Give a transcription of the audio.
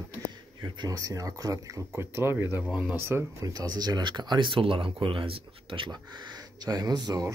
Ko'rib turganingizdek, аккуратный qilib qo'yibdilar. Bu yerda vannasi, unitazi joylashgan, aristonlar ham qo'yilgan, yurtdoshlar. Joyimiz zo'r.